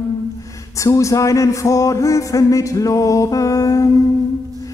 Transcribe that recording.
Zu seinen Vorhöfen mit Loben.